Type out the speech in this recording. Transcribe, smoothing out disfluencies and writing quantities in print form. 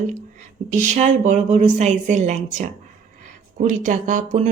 বিশাল বড় বড় সাইজের ল্যাংচা, 20 টাকা, 15।